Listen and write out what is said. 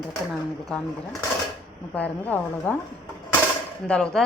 நான் உங்களுக்கு காமிக்கிறேன். பாருங்கள், அவ்வளோதான். இந்த அளவுக்கு தான்.